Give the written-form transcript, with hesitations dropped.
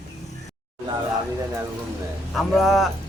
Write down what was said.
আমরা।